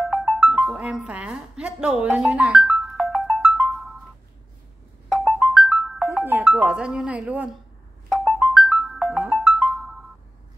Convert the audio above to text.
Cô em phá hết đồ ra như này, hết nhà cửa ra như này luôn. Đó.